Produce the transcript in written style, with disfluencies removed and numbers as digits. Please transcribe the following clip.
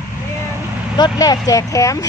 แม่น ลดแลกแจกแถม